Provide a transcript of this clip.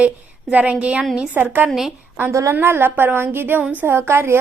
जरांगे यांनी सरकारने आंदोलनाला परवानगी देऊन सहकार्य.